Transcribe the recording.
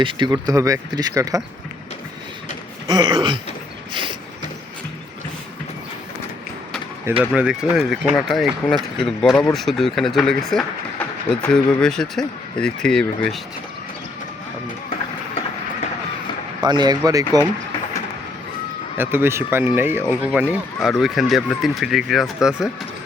Registry করতে হবে 31 কাঠা। এটা আপনারা দেখতে পাচ্ছেন, এই যে কোনাটা, এই কোনা থেকে বরাবর শুধু ওইখানে চলে গেছে, ওই থেকে ওইভাবে এসেছে, এদিক থেকে এইভাবে এসেছে। পানি একবারেই কম, এত বেশি পানি নাই, অল্প পানি। আর ওইখান দিয়ে আপনার 3 ফিটের একটি রাস্তা আছে।